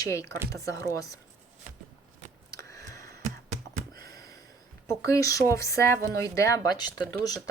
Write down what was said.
Карта загроз. Поки що все воно йде, бачите, дуже.